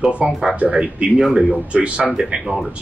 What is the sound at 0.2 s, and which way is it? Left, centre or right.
Speech, right.